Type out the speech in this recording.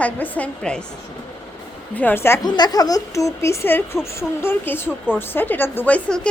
থাকবে same price. Viewers, এখন দেখাবো টু পিসের খুব সুন্দর কিছু কোর্সেট। এটা দুবাই সিল্কের।